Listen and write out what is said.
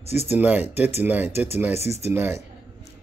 69 39 39 69.